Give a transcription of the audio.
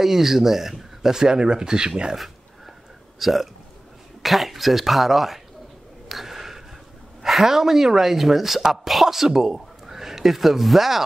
A's in there. That's the only repetition we have. So, okay, says part I. How many arrangements are possible if the vowel